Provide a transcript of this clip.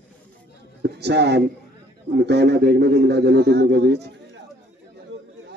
अच्छा मुकाबला देखने को मिला दोनों टीमों के बीच।